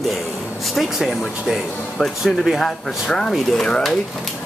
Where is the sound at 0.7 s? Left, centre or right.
Centre.